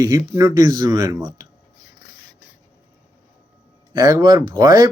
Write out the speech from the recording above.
হিপনোটিজমের মতো। একবার ভয়